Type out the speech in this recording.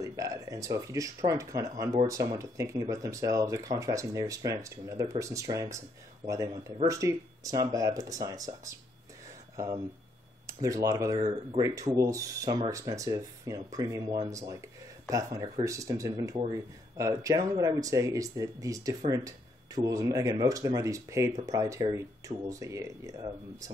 Bad. And so if you're just trying to kind of onboard someone to thinking about themselves or contrasting their strengths to another person's strengths and why they want diversity, it's not bad, but the science sucks. There's a lot of other great tools. Some are expensive, premium ones like Pathfinder Career Systems Inventory. Generally, what I would say is that these different tools, and again, most of them are these paid proprietary tools that